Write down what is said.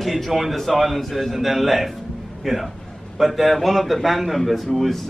He joined the Silencers and then left, you know. But one of the band members who was